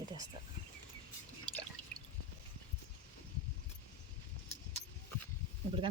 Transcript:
పెట్టేస్తా. ఇప్పుడు.